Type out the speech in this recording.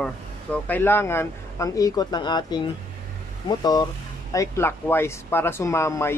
So kailangan ang ikot ng ating motor ay clockwise para sumama.